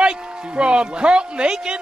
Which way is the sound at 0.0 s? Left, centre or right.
Right.